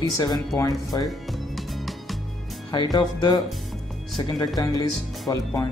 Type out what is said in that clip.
87.5. Height of the second rectangle is 12.